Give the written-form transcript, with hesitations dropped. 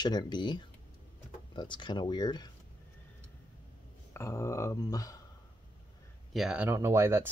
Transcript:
Shouldn't be. That's kind of weird. Yeah, I don't know why that's